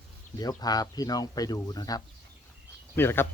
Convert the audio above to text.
เดี๋ยวพาพี่น้องไปดูนะครับ นี่แหละครับ